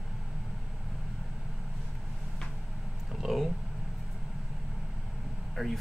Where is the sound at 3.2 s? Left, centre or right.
Centre.